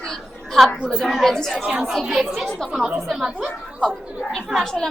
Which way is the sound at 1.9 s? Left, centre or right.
Centre.